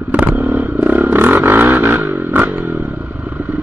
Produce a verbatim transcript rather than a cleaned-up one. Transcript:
(no speech)